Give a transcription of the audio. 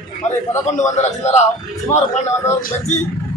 మరి 1100 చిల్లర సుమారు 1200 వరకు పెంచి.